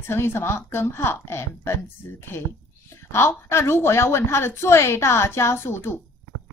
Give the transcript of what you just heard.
乘以什么？根号 m 分之 k。好，那如果要问它的最大加速度。